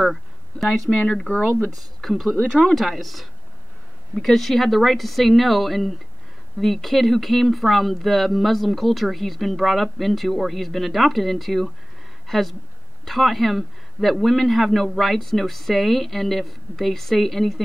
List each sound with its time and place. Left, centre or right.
0.0 s speech: centre
1.0 s speech: centre
1.8 s speech: centre